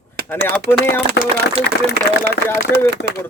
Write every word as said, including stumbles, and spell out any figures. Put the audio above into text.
आणि आपणही आमच्यावर असंच प्रेम ठेवायला अशी आशा व्यक्त करतो.